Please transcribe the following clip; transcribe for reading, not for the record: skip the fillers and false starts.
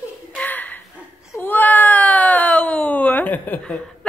Whoa!